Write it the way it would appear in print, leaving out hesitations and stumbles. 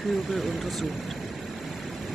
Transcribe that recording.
Vögel untersucht.